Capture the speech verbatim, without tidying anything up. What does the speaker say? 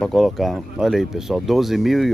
Pra colocar. Olha aí, pessoal, doze mil e